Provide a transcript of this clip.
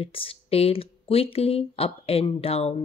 Its tail quickly up and down.